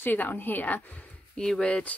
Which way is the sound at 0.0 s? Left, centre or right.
Left.